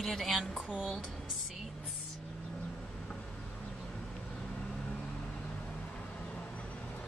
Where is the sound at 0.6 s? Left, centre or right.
Centre.